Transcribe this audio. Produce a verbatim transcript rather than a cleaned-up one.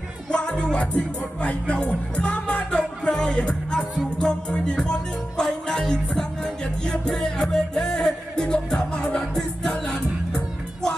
Why do I think but right now? Mama don't cry. As you come with the money, buy night song and get your play already. Big up Tamara Crystal and.